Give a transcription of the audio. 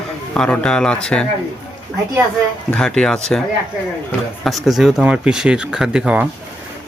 আরও ডাল আছে, ঘাটি আছে। আজকে যেহেতু আমার পিসির খাদ্য খাওয়া,